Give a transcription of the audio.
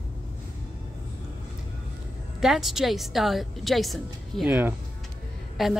That's Jason. Yeah. And